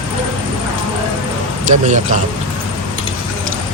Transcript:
ได้บรรยากาศ